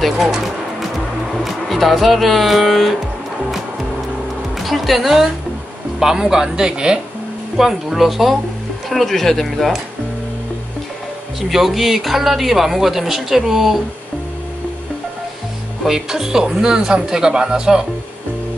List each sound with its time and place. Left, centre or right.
0.0 s music: centre
4.6 s speech: centre
11.4 s speech: centre
15.8 s speech: centre